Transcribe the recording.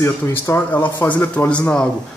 A Twin Star, ela faz eletrólise na água.